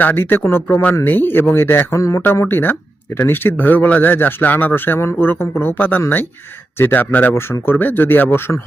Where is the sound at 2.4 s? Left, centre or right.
Left.